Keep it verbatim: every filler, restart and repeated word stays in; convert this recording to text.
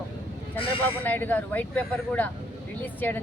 చంద్రబాబు నాయుడు గారు white paper కూడా release చేయడం.